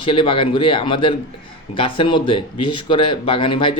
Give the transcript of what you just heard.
বাগান করি। আমাদের গাছের মধ্যে বিশেষ করে বাগানি ভাইদের।